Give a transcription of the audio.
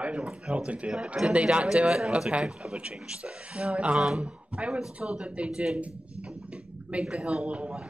I don't think they ever Did they not do it? I don't think Okay. they've ever changed that. No, it's I was told that they did make the hill a little less.